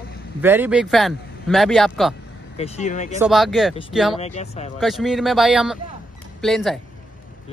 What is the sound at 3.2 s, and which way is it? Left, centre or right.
Speech, centre.